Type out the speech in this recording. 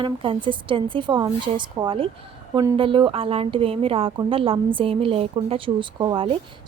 మనం consistency form చేసుకోవాలి. ఉండలు అలాంటివి ఏమి రాకుండా, లమ్స్ ఏమి లేకుండా చూసుకోవాలి.